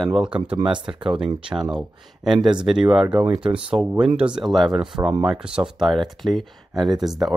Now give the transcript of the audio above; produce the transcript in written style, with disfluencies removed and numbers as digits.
And welcome to Master Coding Channel. In this video, we are going to install Windows 11 from Microsoft directly, and it is the